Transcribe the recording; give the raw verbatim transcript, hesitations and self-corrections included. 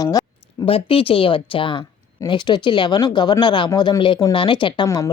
భర్తీ చేయవచ్చా? నెక్స్ట్ వచ్చి లెవెన్, గవర్నర్ ఆమోదం లేకుండానే చట్టం అమలు.